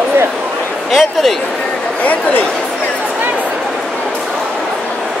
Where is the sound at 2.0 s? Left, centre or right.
Left.